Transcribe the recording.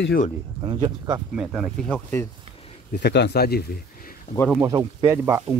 Viu ali? Não adianta ficar comentando aqui, já vocês estão cansados de ver. Agora eu vou mostrar um pé de um.